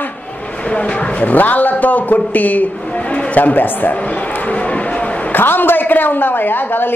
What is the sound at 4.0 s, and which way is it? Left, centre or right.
Speech, left.